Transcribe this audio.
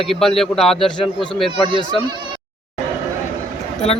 ఇబ్బంది లేకుండా ఆ దర్శనం కోసం ఏర్పాటు చేస్తాం. తెలంగాణ.